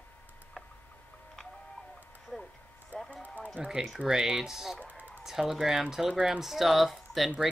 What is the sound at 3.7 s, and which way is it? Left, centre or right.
Speech, centre.